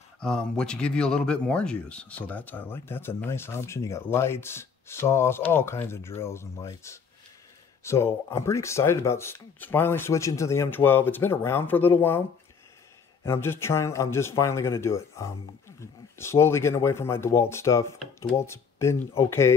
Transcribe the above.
Which give you a little bit more juice. So that's, I like, that's a nice option. You got lights, saws, all kinds of drills and lights. So I'm pretty excited about finally switching to the M12. It's been around for a little while, and I'm just finally going to do it. I'm slowly getting away from my DeWalt stuff. DeWalt's been okay.